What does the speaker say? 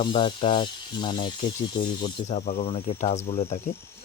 আমরা একটা মানে কেচি তৈরি করতেছি, আপনারা অনেকে টাচ বলে থাকে।